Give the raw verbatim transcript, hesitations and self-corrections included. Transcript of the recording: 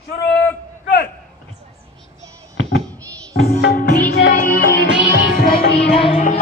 शुरू कर. विजयी विश्व तिरंगा.